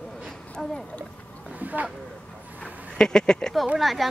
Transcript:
Oh, there it is. But we're not done.